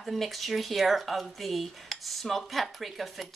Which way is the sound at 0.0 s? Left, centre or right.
Centre.